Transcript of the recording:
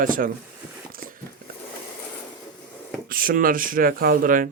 Açalım. Şunları şuraya kaldırayım.